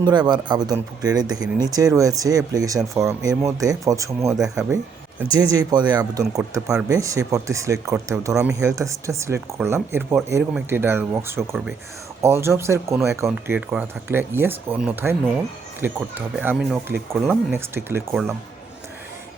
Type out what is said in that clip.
বন্ধুরা, এবার আবেদন প্রক্রিয়াটি দেখে নিই। নিচে রয়েছে অ্যাপ্লিকেশন ফর্ম, এর মধ্যে পদসমূহ দেখাবে। যে যেই পদে আবেদন করতে পারবে সেই পদটি সিলেক্ট করতে হবে। ধরো আমি health assistant select করলাম। এরপর এরকম একটি dialogue box show করবে। অল জবসের কোনো অ্যাকাউন্ট ক্রিয়েট করা থাকলে ইয়েস, অন্যথায় নো ক্লিক করতে হবে। আমি নো ক্লিক করলাম, নেক্সটে ক্লিক করলাম।